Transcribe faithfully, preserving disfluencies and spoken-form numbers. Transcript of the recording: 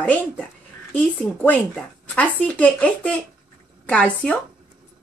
cuarenta y cincuenta. Así que este calcio.